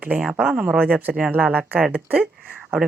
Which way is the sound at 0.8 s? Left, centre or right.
Right.